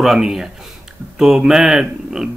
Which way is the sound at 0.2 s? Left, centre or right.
Centre.